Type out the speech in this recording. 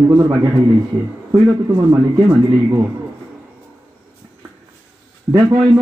জঙ্গলর বাঘে খাইলাইছে, কইলে তো তুমার মালিকে মানি লইবো। দেখইন।